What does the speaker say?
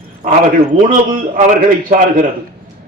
அவர்கள் உணவு அவர்களை சார்கிறது.